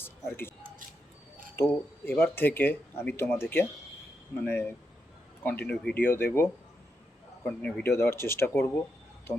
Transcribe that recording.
আর কি। তো এবার থেকে আমি তোমাদেরকে মানে কন্টিনিউ ভিডিও দেবো, কন্টিনিউ ভিডিও দেওয়ার চেষ্টা করব।